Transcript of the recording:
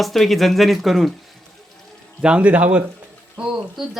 मस्तपैकी झणझणीत करून जाऊन दे धावत. हो, तूच.